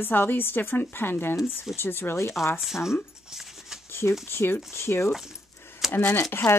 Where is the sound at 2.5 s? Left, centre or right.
Centre.